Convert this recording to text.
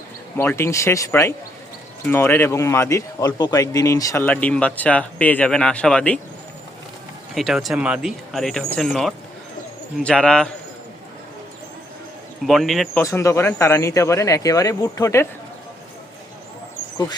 Moulting শেষ প্রায় নরের এবং মাদির। অল্প কয়েকদিন ইনশাল্লাহ ডিম বাচ্চা পেয়ে যাবেন আশাবাদী। এটা হচ্ছে মাদি আর এটা হচ্ছে নর। যারা বন্ডিনেট পছন্দ করেন তারা নিতে পারেন, একেবারে বুট ঠোঁটের, খুব।